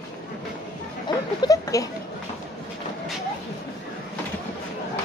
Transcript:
あれ、ここだっけ？